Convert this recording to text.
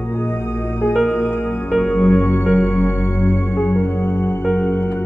(no speech)